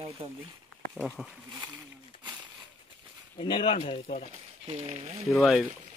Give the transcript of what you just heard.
అవుతుంది. ఎన్ని ఎకరాలు ఉంటుంది తోట? 25.